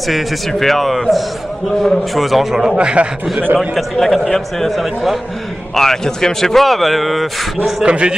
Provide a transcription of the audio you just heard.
C'est super, je suis aux anges, voilà. Maintenant, la quatrième, ça va être quoi? Ah, la quatrième, je sais pas, comme j'ai dit.